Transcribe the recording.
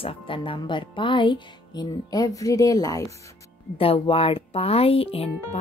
Of the number pi in everyday life. The word pi and